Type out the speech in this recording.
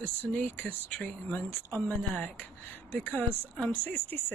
A Sunekos treatment on my neck because I'm 66.